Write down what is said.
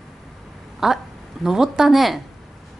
あ、登ったね。